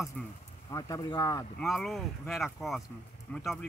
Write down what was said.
Cosmo. Muito obrigado. Um alô, Vera Cosmo. Muito obrigado.